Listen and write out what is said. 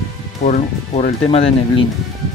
Por el tema de neblina.